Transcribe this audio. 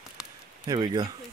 Here we go.